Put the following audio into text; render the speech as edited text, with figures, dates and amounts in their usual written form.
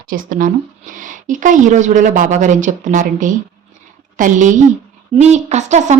చేస్తున్నాను. ఇక ఈరోజు వీడియోలో బాబాగారు ఏం చెప్తున్నారంటే, తల్లి, నీ కష్ట